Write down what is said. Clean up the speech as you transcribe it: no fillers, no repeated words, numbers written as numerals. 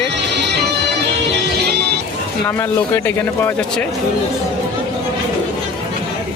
নামের লোকেট এখানে পাওয়া যাচ্ছে।